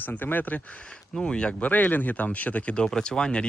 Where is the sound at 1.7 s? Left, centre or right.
Left.